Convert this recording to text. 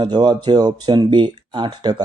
જવાબ છે option B, 8%.